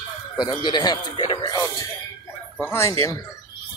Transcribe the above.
But I'm going to have to get around behind him.